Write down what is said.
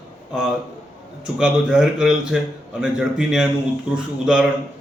આ ચુકાદો જાહેર કરેલ છે અને ઝડપી ન્યાયનું ઉત્કૃષ્ટ ઉદાહરણ.